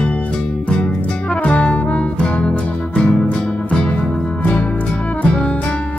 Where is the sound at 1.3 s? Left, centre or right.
Left.